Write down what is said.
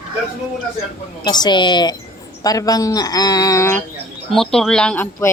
Kasi para bang motor lang ang pwede.